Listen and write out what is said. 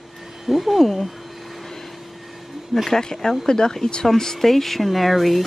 Oeh. Dan krijg je elke dag iets van stationery.